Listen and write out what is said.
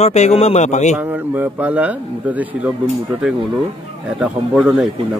Pegumé mépang. Mépala, mutote silo bím mutote ngolu eta sombordhona ikunam.